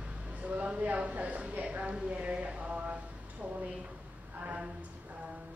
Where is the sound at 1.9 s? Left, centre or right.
Right.